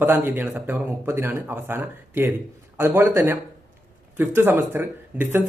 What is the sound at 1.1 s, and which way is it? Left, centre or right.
Speech, right.